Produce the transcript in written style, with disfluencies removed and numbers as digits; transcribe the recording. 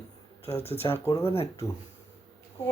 তো চা করবে না একটু?